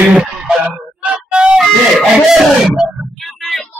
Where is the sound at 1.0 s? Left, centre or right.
Centre.